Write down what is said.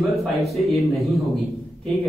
5 से ये नहीं होगी, ठीक है।